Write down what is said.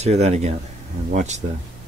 Hear that again and watch the